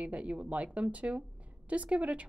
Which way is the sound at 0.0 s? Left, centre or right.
Right.